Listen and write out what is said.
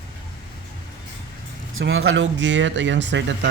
So mga kalugit, ayan, start na tayo.